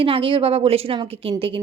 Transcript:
আগেই ওর বাবা বলেছিল আমাকে কিনতে, কিন্তু।